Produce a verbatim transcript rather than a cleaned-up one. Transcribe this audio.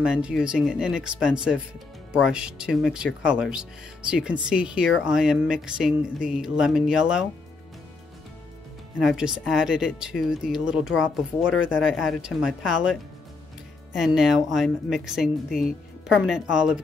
Recommend using an inexpensive brush to mix your colors. So you can see here I am mixing the lemon yellow, and I've just added it to the little drop of water that I added to my palette. And now I'm mixing the permanent olive